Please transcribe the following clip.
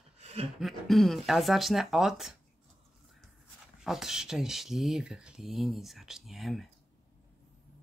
A zacznę od szczęśliwych linii. Zaczniemy.